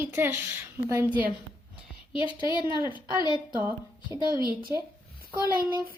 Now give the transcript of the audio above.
I też będzie jeszcze jedna rzecz, ale to się dowiecie w kolejnym.